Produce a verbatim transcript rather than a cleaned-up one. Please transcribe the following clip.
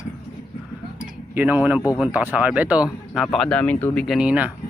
Yun ang unang pupunta ko sa carb. Ito, napakadaming tubig kanina.